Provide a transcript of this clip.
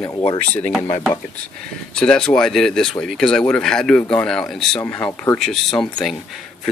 Water sitting in my buckets. So that's why I did it this way, because I would have had to have gone out and somehow purchased something for